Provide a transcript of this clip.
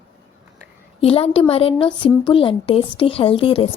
ఇలాంటి మరెన్నో simple and tasty healthy recipes.